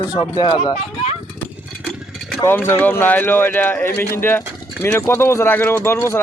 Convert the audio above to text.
সব দেখা যায়। কমসে কম না হইলেও এটা এই মেশিনটা মিনে কত বছর আগের, 10 বছর।